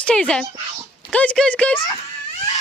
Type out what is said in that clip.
Teyzem. Koş koş koş.